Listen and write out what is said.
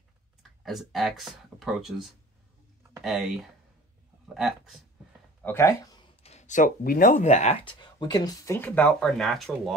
as x approaches a of x. Okay? So we know that. We can think about our natural log.